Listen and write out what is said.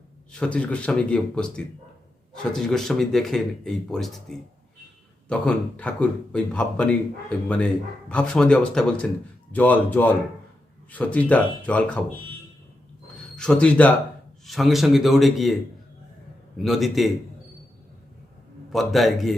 সতীশ গোস্বামী গিয়ে উপস্থিত। সতীশ গোস্বামী দেখেন এই পরিস্থিতি। তখন ঠাকুর ওই ভাববাণী মানে ভাব সমাধি অবস্থায় বলছেন, জল জল, সতীশদা জল খাবো। সতীশদা সঙ্গে সঙ্গে দৌড়ে গিয়ে নদীতে পদ্মায় গিয়ে।